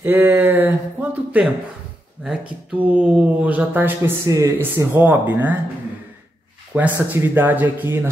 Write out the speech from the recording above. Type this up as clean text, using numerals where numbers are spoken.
Quanto tempo, né, que tu já estás com esse hobby, né? Com essa atividade aqui na